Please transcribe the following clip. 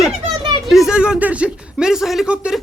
Bize gönderecek. Melisa helikopteri.